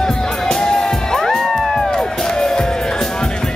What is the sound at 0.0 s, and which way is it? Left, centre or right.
Music, centre.